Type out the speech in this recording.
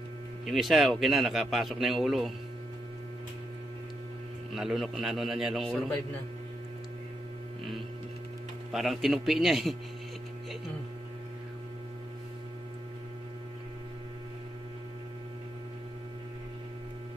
Yung isa, okay na, nakapasok na yung ulo. Nalunok, nano na niya yung ulo. Survive na. Parang tinupi niya eh.